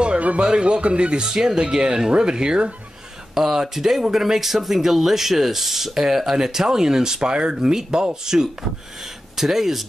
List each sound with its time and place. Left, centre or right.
0.4 s speech: right
3.3 s speech: centre